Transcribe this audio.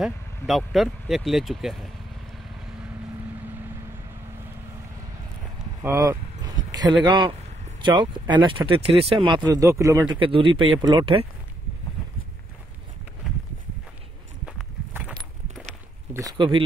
है, डॉक्टर एक ले चुके हैं। और खेलगांव चौक NH 33 से मात्र 2 किलोमीटर के दूरी पे ये प्लॉट है। जिसको भी।